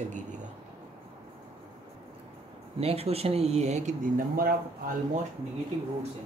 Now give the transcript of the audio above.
कीजिएगा। Next question ये है कि the number of almost negative roots.